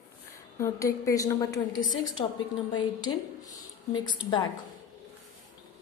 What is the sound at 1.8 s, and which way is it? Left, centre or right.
Speech, left.